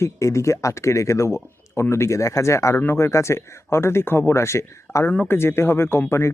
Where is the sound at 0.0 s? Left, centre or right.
Left.